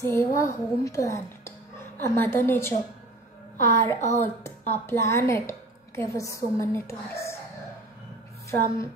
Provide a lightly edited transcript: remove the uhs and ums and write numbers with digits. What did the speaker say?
Save our home planet, our mother nature, our earth, our planet give us so many things. From